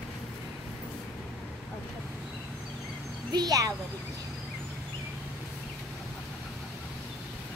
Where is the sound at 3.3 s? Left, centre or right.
Right.